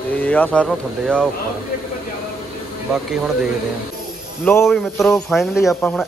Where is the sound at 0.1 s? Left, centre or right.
Centre.